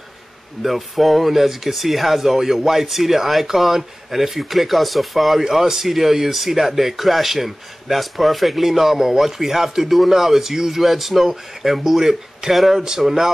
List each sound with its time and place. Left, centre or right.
0.6 s speech: centre
5.4 s speech: centre